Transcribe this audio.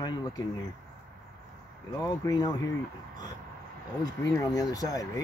Trying to look in there. Get all green out here. Always greener on the other side, right?